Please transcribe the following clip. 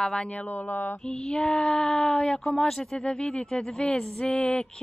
Lolo. Jao, ako možete da vidite dve zeke.